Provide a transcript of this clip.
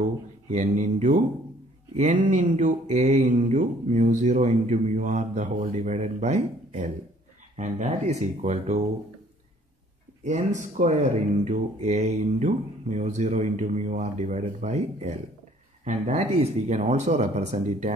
N into N into A into mu 0 into mu r the whole divided by L, and that is equal to n square into A into mu 0 into mu r divided by L, and that is, we can also represent it.